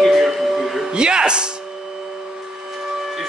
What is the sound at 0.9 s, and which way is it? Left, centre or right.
Speech, right.